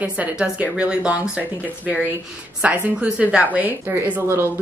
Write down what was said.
I said, it does get really long, so I think it's very size inclusive that way. There is a little